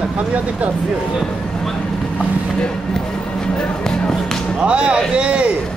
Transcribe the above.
噛み合ってきたら強い。はい、オッケー。